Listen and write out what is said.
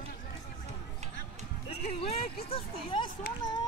Es que, güey, ¿qué estás ya es zona?